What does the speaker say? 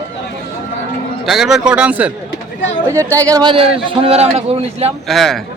Tiger ভাই কটা আনছেন? ওই যে টাইগার ভাই, শনিবার আমরা গরু নিয়েছিলাম। হ্যাঁ।